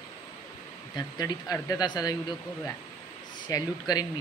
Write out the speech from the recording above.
धडधडीत अर्ध्या तासाचा व्हिडिओ करूया, सॅल्यूट करेन मी.